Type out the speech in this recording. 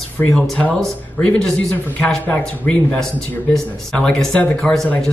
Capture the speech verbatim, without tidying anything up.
Free hotels, or even just use them for cash back to reinvest into your business. Now, like I said, the cards that I just